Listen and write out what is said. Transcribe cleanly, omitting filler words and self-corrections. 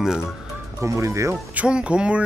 있는 건물인데요. 총 건물